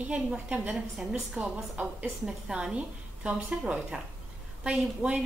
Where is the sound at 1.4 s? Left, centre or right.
Right.